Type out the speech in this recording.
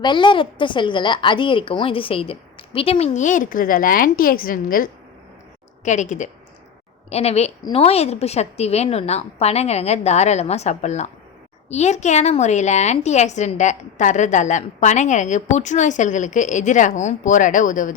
வெள்ளை ரத்த செல்களை அதிகரிக்கவும் இது செய்யுது. விட்டமின் ஏ இருக்கிறதால ஆன்டி ஆக்சிடென்ட்கள் கிடைக்குது. எனவே நோய் எதிர்ப்பு சக்தி வேணும்னா பனங்கிழங்கை தாராளமாக சாப்பிட்லாம். இயற்கையான முறையில் ஆன்டி ஆக்சிடெண்ட்டை தர்றதால பனங்கிழங்கு புற்றுநோய் செல்களுக்கு எதிராகவும் போராட உதவுது.